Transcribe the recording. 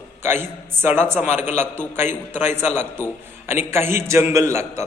काही चढाचा मार्ग लागतो, काही उतरायचा लागतो आणि काही जंगल लागतात.